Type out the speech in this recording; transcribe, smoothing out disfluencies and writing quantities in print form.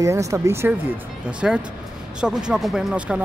Goiânia está bem servido, tá certo? Só continuar acompanhando nosso canal.